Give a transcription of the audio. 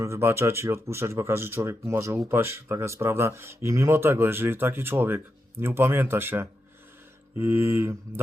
Wybaczać i odpuszczać, bo każdy człowiek może upaść, taka jest prawda. I mimo tego, jeżeli taki człowiek nie upamięta się i